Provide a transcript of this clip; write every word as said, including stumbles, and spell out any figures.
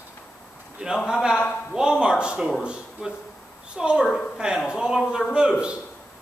You know, how about Walmart stores with solar panels all over their roofs?